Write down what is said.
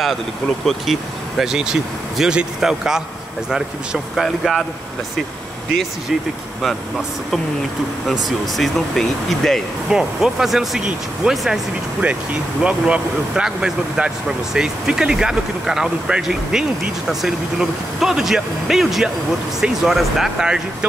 Ele colocou aqui pra gente ver o jeito que tá o carro, mas na hora que o bichão ficar ligado, vai ser desse jeito aqui. Mano, nossa, eu tô muito ansioso, vocês não têm ideia. Bom, vou fazendo o seguinte, vou encerrar esse vídeo por aqui. Logo, logo eu trago mais novidades pra vocês. Fica ligado aqui no canal, não perde nenhum vídeo, tá saindo vídeo novo aqui todo dia, meio-dia, o outro 6 horas da tarde. Então